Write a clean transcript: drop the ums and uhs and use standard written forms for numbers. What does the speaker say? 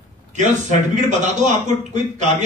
केवल सर्टिफिकेट बता दो आपको कोई कामयाब।